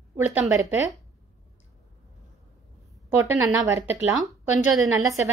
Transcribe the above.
உளுத்தம்பருப்பு போட்டு நல்லா வறுத்துக்கலாம். கொஞ்சம் அது நல்லா.